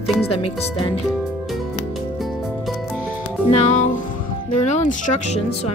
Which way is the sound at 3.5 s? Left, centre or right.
Centre.